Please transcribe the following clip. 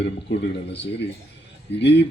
ಮುಖಂಡರುಗಳೆಲ್ಲ ಸೇರಿ ಇಡೀ.